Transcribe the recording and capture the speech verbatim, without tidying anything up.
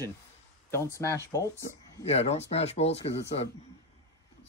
Don't smash bolts. Yeah, don't smash bolts because it's a